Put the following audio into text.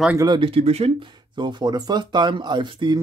Triangular distribution. So for the first time, I've seen